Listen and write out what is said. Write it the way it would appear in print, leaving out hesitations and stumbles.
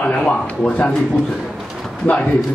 2万，我相信不止。那天也是。